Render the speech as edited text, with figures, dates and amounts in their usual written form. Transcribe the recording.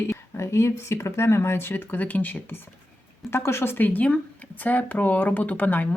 І всі проблеми мають швидко закінчитись. Також шостий дім — це про роботу по найму.